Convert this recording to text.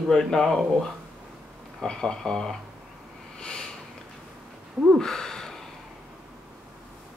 Right now. Ha ha ha. Oof.